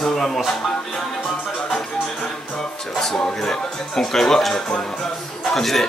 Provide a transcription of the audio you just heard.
とうございます。じゃあ、そういうわけで今回はじゃあこんな感じで。